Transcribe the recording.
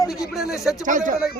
ఇప్పుడే నేను చచ్చిపోతాను.